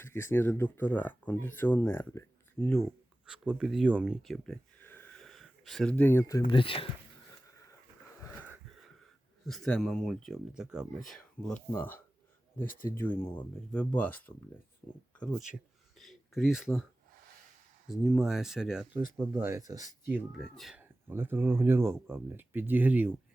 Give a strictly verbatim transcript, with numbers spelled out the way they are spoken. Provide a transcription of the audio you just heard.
Швидкісні редуктора, кондиціонер, блядь, люк, склопідйомники, блядь. В середині той, блядь, система мульті, блядь, така, блядь, блатна. десятидюймова, блядь, вебасто, блядь. Ну, короче, крісло знімається ряд, той складається, стіл, блядь, електрорегулювання, блядь, підігрів.